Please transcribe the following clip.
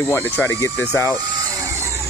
Want to try to get this out.